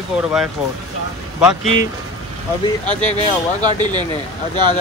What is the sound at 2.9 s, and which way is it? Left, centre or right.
Speech, left.